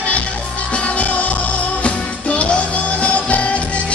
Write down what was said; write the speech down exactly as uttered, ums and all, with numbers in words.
Todo lo perdí.